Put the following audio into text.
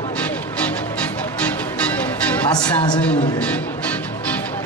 Basta la salute.